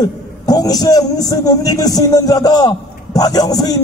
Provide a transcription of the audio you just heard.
동시에 움직일 수 있는 자가 박영수입니다.